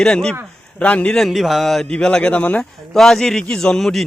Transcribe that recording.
ৰান্ধি ৰান্ধি ৰান্ধি দিব লাগে তাৰমানে। তো আজি ৰিকিৰ জন্মদিন।